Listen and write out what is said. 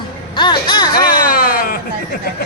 Ah, ah, ah.